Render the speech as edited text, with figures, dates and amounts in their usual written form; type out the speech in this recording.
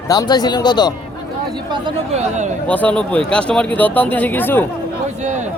দাম চাইছিলেন কত? 95। কাস্টমার কি দরদাম দিয়েছে কিছু?